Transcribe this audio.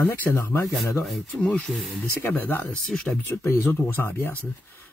En a que c'est normal, Canada. Hey, tu sais, moi, je suis un bicycle à pédale, si je suis habitué de payer ça 300 pièces.